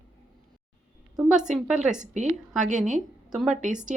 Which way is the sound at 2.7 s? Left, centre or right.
Right.